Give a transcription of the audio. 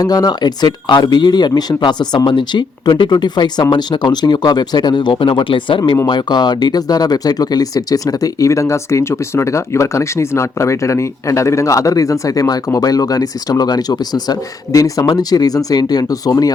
Telangana EdCET or BEd admission process సంబంధించి 2025కి సంబంధించిన counselling యొక్క వెబ్సైట్ అనేది ఓపెన్ అవ్వట్లేదు సార్. మేము మా యొక్క డీటెయిల్స్ ద్వారా వెబ్సైట్లోకి వెళ్ళి సెట్ చేసినట్టయితే ఈ విధంగా స్క్రీన్ చూపిస్తున్నట్టుగా "Your connection is not provided" అని, అండ్ అదేవిధంగా అదర్ రీజన్స్ అయితే మా యొక్క మొబైల్లో కానీ సిస్టంలో కానీ చూపిస్తుంది సార్. దీనికి సంబంధించి రీజన్స్ ఏంటి అంటూ సో మెనీ.